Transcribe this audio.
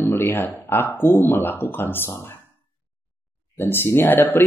Melihat aku melakukan sholat. Dan di sini ada